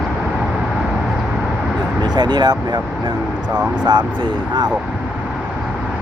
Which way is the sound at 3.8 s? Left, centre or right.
Right.